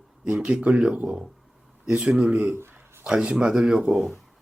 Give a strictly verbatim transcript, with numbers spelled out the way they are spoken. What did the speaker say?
인기 끌려고, 예수님이 관심 받으려고.